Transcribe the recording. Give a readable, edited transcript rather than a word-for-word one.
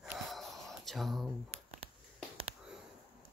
Ciao.